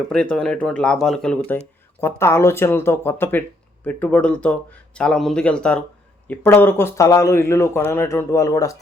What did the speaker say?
విపరీతమైనటువంటి లాభాలు కలుగుతాయి. కొత్త ఆలోచనలతో, కొత్త పెట్టుబడులతో చాలా ముందుకెళ్తారు. ఇప్పటివరకు స్థలాలు, ఇల్లులు కొననటువంటి వాళ్ళు కూడా.